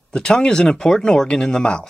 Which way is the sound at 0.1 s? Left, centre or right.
Centre.